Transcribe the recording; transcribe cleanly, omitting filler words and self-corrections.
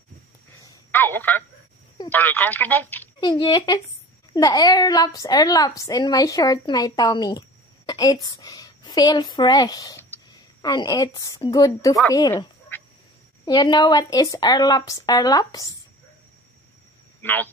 Oh, okay. Are they comfortable? Yes. The airlaps in my shirt, my tummy. It's feel fresh and it's good to feel. You know what is airlaps? No.